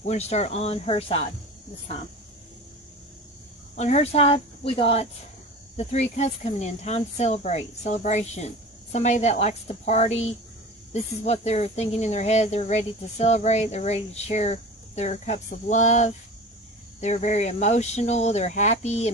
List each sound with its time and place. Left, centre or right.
0.0 s speech: left
3.7 s speech: left